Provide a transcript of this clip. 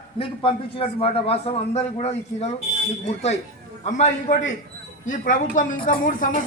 మీకు పంపించినట్టు మాట వాస్తవం. అందరికీ కూడా ఈ చీరలు మీకు ముడతాయి అమ్మ. ఇంకోటి, ఈ ప్రభుత్వం ఇంకా 3 సంవత్సరాలు.